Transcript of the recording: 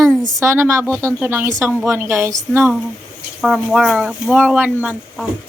Sana maabutan to ng isang buwan, guys, no? Or more 1 month pa.